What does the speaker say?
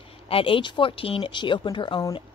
At age 14, she opened her own